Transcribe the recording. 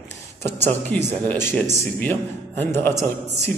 فالتركيز على الأشياء السلبية عندها أثر.